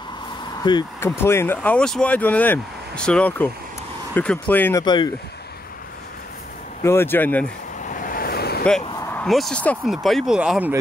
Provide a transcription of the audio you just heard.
Who complain. I always wanted one of them, Sirocco, who complain about religion and... But most of the stuff in the Bible, I haven't read.